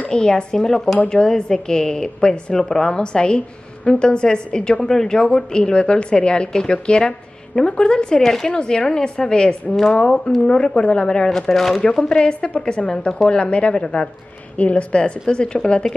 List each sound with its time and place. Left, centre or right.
0.1 s a woman's voice: centre
8.5 s a woman's voice: left
10.4 s a woman's voice: left
11.2 s speech: centre
12.1 s a woman's voice: left